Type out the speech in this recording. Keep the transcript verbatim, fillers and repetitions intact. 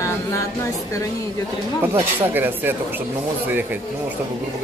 На одной стороне идет ремонт. По два часа, говорят, стоят только, чтобы на мост заехать. Ну, чтобы, грубо.